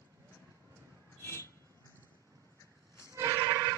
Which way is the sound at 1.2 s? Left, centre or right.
Left.